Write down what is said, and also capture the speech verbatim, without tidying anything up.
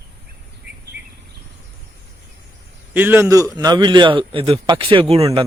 ಇಲ್ಲೊಂದು ನವಿಲು, ಇದು ಪಕ್ಷಿಯ ಗೂಡು.